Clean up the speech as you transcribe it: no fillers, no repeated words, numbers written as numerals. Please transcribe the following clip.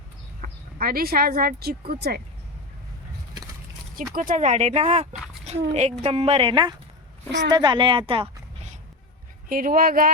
आणि हा झाड चिक्कूच आहे. चिक्कूचा झाड आहे ना हा, एक नंबर आहे ना, मस्त झालंय आता हिरवागार.